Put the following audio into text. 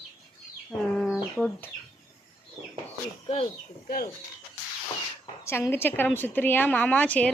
Good. சங்கு சக்கரம் சுத்துறியா மாமா? சேர்.